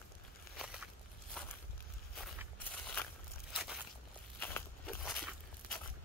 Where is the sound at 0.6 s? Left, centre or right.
Centre.